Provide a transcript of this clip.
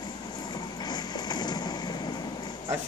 I